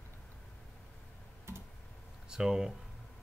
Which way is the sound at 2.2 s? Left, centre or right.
Centre.